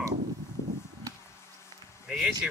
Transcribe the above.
Meie.